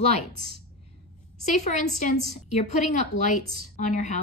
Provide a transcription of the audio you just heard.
Lights. Say for instance, you're putting up lights on your house.